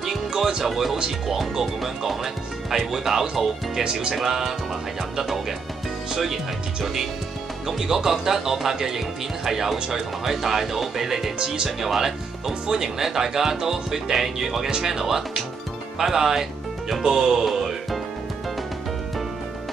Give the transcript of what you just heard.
應該就會好似廣告咁樣講呢，係會飽肚嘅小食啦，同埋係飲得到嘅。雖然係結咗啲。咁如果覺得我拍嘅影片係有趣同埋可以帶到俾你哋資訊嘅話呢，咁歡迎咧大家都去訂閱我嘅 channel 啊！拜拜，飲杯。